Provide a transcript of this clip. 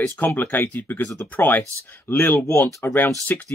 It's complicated because of the price. Lille want around 60